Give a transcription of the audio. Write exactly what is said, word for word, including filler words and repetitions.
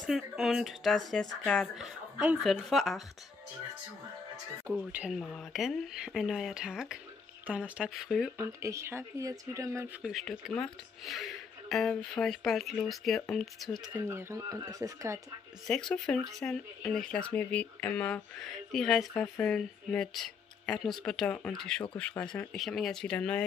Und das jetzt gerade um Viertel vor acht. Guten Morgen, ein neuer Tag, Donnerstag früh, und ich habe jetzt wieder mein Frühstück gemacht, äh, bevor ich bald losgehe, um zu trainieren. Und es ist gerade sechs Uhr fünfzehn und ich lasse mir wie immer die Reiswaffeln mit Erdnussbutter und die Schokostreusel. Ich habe mir jetzt wieder neue